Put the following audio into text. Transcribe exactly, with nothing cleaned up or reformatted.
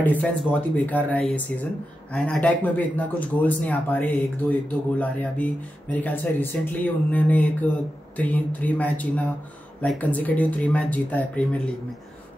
Defence बहुत ही बेकार रहा है ये season and attack में भी इतना कुछ गोल्स नहीं आ पा रहे, एक दो एक दो गोल आ रहे हैं। अभी मेरे ख्याल से रिसेंटली उन्होंने एक three three match in like consecutive three match जीता है प्रीमियर लीग में।